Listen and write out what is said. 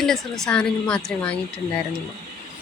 സാധനങ്ങൾ മാത്രമേ വാങ്ങിയിട്ടുണ്ടായിരുന്നുള്ളൂ.